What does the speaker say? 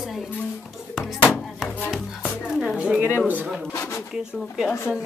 Ya, seguiremos. ¿Qué es lo que hacen?